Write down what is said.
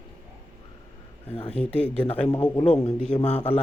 Ayan, ang hiti, dyan na kayo makukulong, hindi kayo.